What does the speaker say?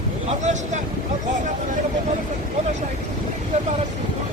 Arkadaşlar telefonunu alırsak o da şahit. Çocukların üzerinde araç.